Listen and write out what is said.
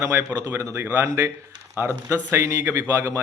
പുറത്തു വരുന്നത് ഇറാന്റെ അർദ്ധസൈനിക വിഭാഗമായ